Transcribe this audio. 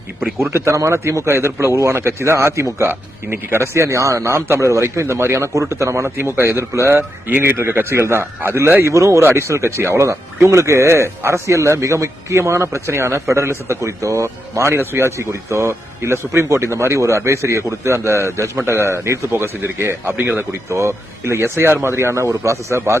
இப்படி குருட்டுத்தனமான திமுக எதிர்ப்புல உருவான கட்சி தான் அதிமுக. இன்னைக்கு கடைசியா நாம் தமிழர் வரைக்கும் இந்த மாதிரியான குருட்டுத்தனமான திமுக எதிர்ப்புல இயங்கிட்டு இருக்க கட்சிகள் தான். அதுல இவரும் ஒரு அடிஷனல் கட்சி, அவ்வளவுதான். இவங்களுக்கு அரசியல்ல மிக முக்கியமான பிரச்சனையான பெடரலிசத்தை குறித்தோ, மாநில சுயாட்சி குறித்தோ, இல்ல சுப்ரீம் கோர்ட் இந்த மாதிரி ஒரு அட்வைசரியை கொடுத்து அந்த ஜட்மெண்ட்டை நீர்த்து போக செஞ்சிருக்கே அப்படிங்கறத குறித்தோ, இல்ல SIR மாதிரியான ஒரு ப்ராசஸ.